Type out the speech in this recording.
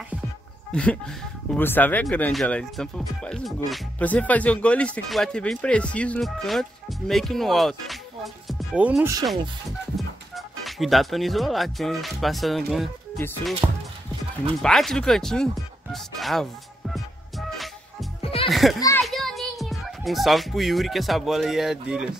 O Gustavo é grande, olha lá, ele tampa quase o gol. Pra você fazer o gol, ele tem que bater bem preciso no canto, meio que no alto. Ou no chão. Cuidado pra não isolar, tem um passando alguma pessoa. No embate do cantinho, Gustavo. Um salve pro Yuri, que essa bola aí é dele.